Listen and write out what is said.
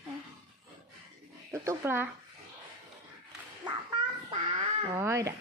Tutuplah. Tidak apa-apa. Oh, tidak.